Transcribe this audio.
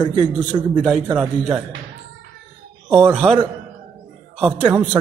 करके एक दूसरे की विदाई करा दी जाए। और हर हफ्ते हम।